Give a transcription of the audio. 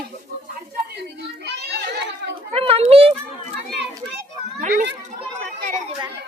Mummy, mummy.